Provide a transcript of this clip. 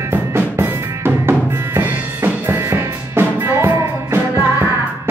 Se a gente não controlar.